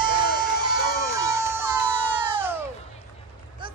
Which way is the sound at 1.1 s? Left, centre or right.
Centre.